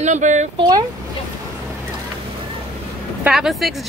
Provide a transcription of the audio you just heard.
Number 4? 5 and 6.